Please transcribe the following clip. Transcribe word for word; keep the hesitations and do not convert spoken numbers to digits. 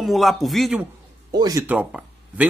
Vamos lá pro vídeo. Hoje, tropa, vem.